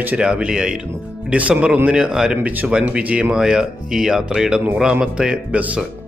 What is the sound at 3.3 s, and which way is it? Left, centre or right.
Speech, centre.